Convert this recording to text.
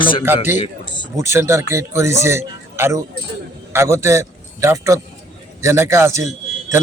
কাটি vote centre create কৰিছে আৰু আগতে ড্ৰাফ্টত যেনেকা আছিল।